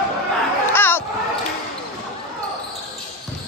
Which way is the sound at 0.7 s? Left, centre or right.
Centre.